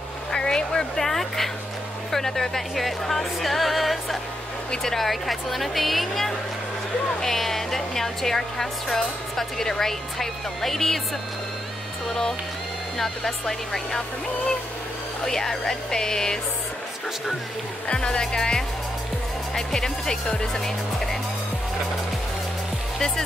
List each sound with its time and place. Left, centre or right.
0.3 s a woman's voice: centre
12.1 s a woman's voice: centre
15.2 s a woman's voice: centre
17.8 s a woman's voice: left
22.9 s speech: centre